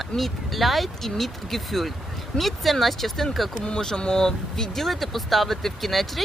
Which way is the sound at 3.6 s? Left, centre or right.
Centre.